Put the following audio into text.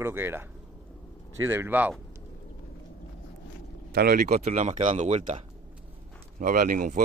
Creo que era. Sí, de Bilbao. Están los helicópteros nada más que dando vueltas. No habrá ningún fuego.